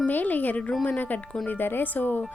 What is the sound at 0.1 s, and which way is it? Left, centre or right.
A woman's voice, left.